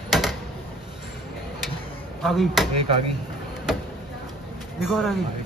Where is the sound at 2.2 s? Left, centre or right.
Centre.